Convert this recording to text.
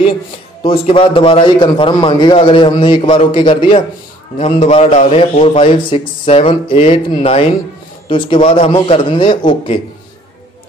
तो इसके बाद दोबारा ये कंफर्म मांगेगा। अगर हमने एक बार ओके कर दिया, हम दोबारा डाल रहे हैं 456789, तो इसके बाद हम कर देंगे ओके।